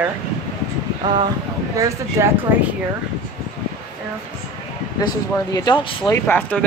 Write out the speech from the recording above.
There's the deck right here. Yeah. This is where the adults sleep after